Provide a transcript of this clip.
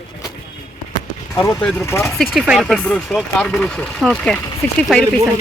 65 ರೂಪಾಯಿ. ₹65. Brush, car brush. Okay, ₹65.